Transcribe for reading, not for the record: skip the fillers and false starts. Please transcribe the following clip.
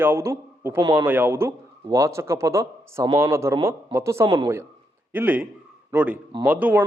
ಯಾವುದು, ಉಪಮಾನ ಯಾವುದು, ವಾಚಕ ಪದ, ಸಮಾನ ಧರ್ಮ ಮತ್ತು ಸಮನ್ವಯ. ಇಲ್ಲಿ ನೋಡಿ, ಮಧುವಣ.